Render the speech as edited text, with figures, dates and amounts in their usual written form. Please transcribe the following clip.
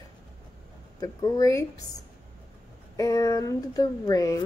The grapes and the ring.